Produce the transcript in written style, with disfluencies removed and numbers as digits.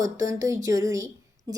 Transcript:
অত্যন্তই জরুরি।